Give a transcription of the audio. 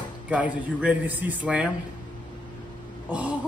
Guys, are you ready to see Slam? Oh.